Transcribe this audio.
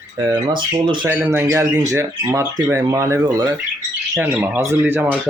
Nasip olursa elimden geldiğince maddi ve manevi olarak kendime hazırlayacağım arkadaşlar.